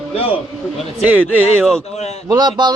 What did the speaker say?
Yok. İyi, iyi, iyi. Bula.